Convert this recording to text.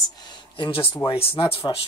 and just waste, and that's frustrating.